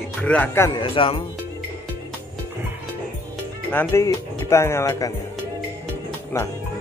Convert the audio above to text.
Gerakan ya Sam. Nanti kita nyalakan ya. Nah.